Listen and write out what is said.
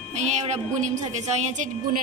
यहाँ एउटा बुनि पनि सकेछ, यहाँ चाहिँ बुनेर।